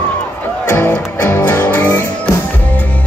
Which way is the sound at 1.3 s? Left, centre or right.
Left.